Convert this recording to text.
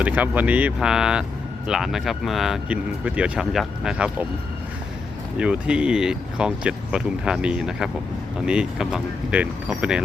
วัสดีครับวันนี้พาหลานนะครับมากินก๋วยเตี๋ยวชามยักษ์นะครับผม อยู่ที่คลอง7ปทุมธานีนะครับผมตอนนี้กำลังเดินเข้าไปใน